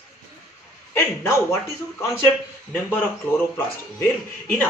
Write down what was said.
And now what is our concept? Number of chloroplast, where in